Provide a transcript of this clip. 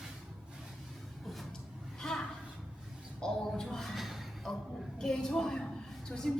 하. 어우, 좋아요. 오케이, 좋아요. 조심.